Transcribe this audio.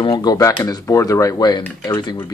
It won't go back in this board the right way, and everything would be.